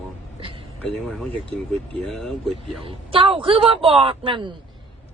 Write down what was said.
ก็ยังว่าเขาจะกินก๋วยเตี๋ยวก๋วยเตี๋ยว เจ้าคือว่าบอกนั่น